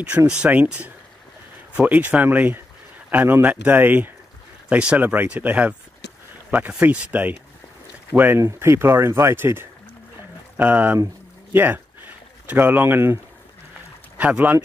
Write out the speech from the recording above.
Patron saint for each family, and on that day they celebrate it. They have like a feast day when people are invited to go along and have lunch.